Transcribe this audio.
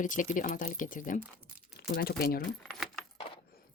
Böyle çilekli bir anahtarlık getirdim. Bunu ben çok beğeniyorum.